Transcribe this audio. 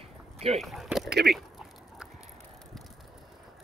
Gimme. Gimme.